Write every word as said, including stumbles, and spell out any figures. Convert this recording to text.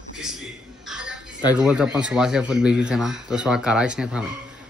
क्या को बोलते अपन सुबह से फुल बिजी थे ना, तो सुबह कराइश नहीं था मैं।